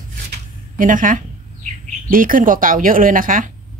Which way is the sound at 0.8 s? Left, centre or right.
Right.